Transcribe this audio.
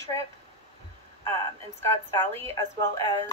Trip in Scotts Valley, as well as